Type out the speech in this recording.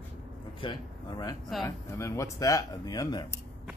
Okay, all right, all right. And then what's that at the end there?